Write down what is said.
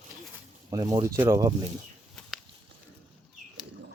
মানে মরিচের অভাব নেই।